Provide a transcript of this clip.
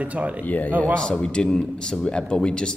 Entirely? Yeah, oh, wow. So we didn't. But we just.